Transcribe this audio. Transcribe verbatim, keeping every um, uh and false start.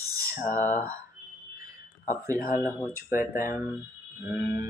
अब फिलहाल हो चुका है टाइम।